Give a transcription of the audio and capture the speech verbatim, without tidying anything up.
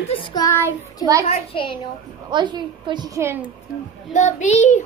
Subscribe to Like- her channel. What's your what's your channel? The B.